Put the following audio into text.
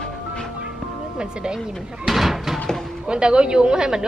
Mình sẽ để gì mình hấp. Người ta gói vuông quá hay mình.